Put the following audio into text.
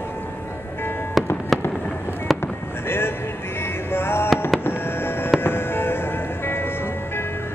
And it will be my last.